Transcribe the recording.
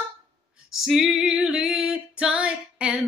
知りたい。